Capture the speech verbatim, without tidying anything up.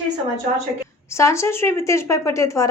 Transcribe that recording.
સમાચાર છે કે સાંસદ શ્રી મિતેશભાઈ પટેલ દ્વારા.